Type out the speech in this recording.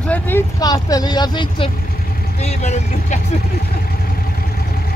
Se nitkahteli ja sitten se viimeinen nykäsi.